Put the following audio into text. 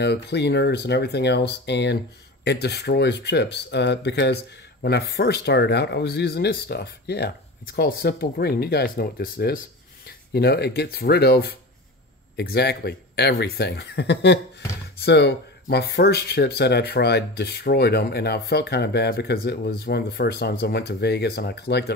Cleaners and everything else, and it destroys chips. Because when I first started out, I was using this stuff. Yeah, it's called Simple Green. You guys know what this is. You know, it gets rid of exactly everything. So my first chips that I tried destroyed them, and I felt kind of bad because it was one of the first times I went to Vegas and I collected